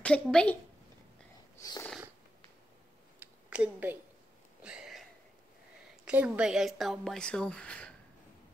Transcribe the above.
Clickbait? Clickbait. Clickbait, I stopped myself.